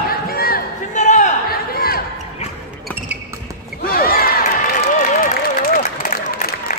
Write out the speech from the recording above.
힘내라!